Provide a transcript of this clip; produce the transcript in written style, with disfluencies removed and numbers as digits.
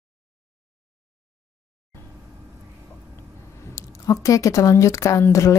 Oke, kita lanjut ke underlay.